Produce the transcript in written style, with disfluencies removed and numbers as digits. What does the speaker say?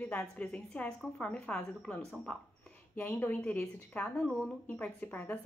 Atividades presenciais conforme fase do Plano São Paulo, e ainda o interesse de cada aluno em participar das